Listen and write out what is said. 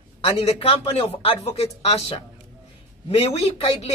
And in the company of Advocate Asha, may we kindly